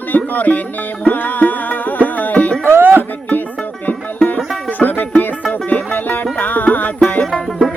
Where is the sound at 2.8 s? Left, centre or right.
Right.